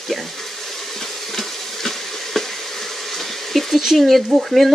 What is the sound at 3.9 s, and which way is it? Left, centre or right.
Speech, centre.